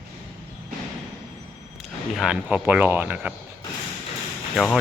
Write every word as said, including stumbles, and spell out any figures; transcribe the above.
วิหารพปลนะครับ เดี๋ยวเรา